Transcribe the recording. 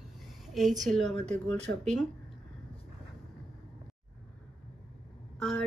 এই ছিল আমাদের গোল্ড শপিং। আর